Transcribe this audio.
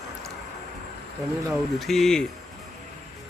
ตอนนี้เราอยู่ที่